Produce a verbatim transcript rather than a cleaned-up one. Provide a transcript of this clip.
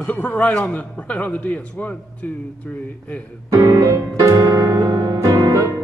Right on the right on the D S. One, two, three, and.